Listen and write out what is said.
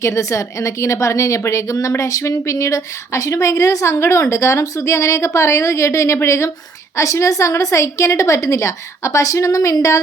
Sir എന്നൊക്കെ ഇങ്ങനെ പറഞ്ഞു കഴിഞ്ഞപ്പോഴേക്കും നമ്മുടെ അശ്വിൻ പിന്നീട് അശ്വിന് ഭയങ്കര സങ്കടമുണ്ട്. കാരണം ശ്രുതി അങ്ങനെയൊക്കെ പറയുന്നത് കേട്ട് കഴിഞ്ഞപ്പോഴേക്കും അശ്വിന് സങ്കടം സഹിക്കാനായിട്ട് പറ്റുന്നില്ല. അപ്പം അശ്വിനൊന്നും മിണ്ടാതെ.